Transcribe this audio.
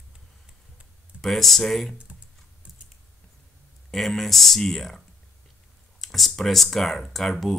PC MCA, Express Car, Car.